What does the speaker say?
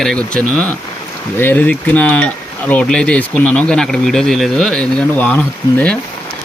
కిరాయికి వచ్చాను. వేరే దిక్కున రోడ్లు అయితే వేసుకున్నాను, కానీ అక్కడ వీడియో తీయలేదు, ఎందుకంటే వాన వస్తుంది.